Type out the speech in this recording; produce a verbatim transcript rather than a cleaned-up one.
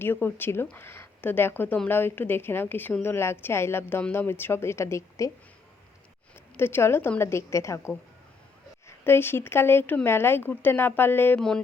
Video করছিল। তো দেখো, তোমরাও একটু দেখে নাও কি সুন্দর লাগছে I love Dumdum উৎসব এটা দেখতে। তো চলো, তোমরা দেখতে থাকো। তো এই শীতকালে একটু মেলায় ঘুরতে না পারলে মন।